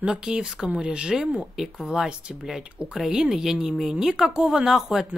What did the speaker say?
Но к киевскому режиму и к власти, блядь, Украины я не имею никакого нахуй отношения.